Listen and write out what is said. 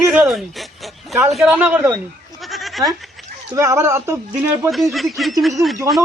দেবনি, কালকে রান্না করে দেবনি। হ্যাঁ, তুমি আবার এত দিনের পর দিন শুধু খিরি তুমি শুধু।